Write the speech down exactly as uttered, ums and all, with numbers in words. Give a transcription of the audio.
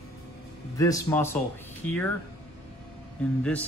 This muscle here in this